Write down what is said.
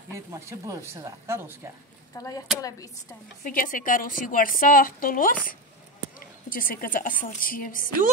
ییٚتہِ ما چھِ بٔڑ شِرا، کَروس کیٛاہ؟ تَلہ یَتھ تُلے بہٕ ییٖتِس ٹایمَس۔ وۄنۍ کیٛاہ سا کَروس یہِ گۄڈٕ صاف تُلوس۔ وٕچھِو سا کۭژاہ اَصٕل چھِ یہِ۔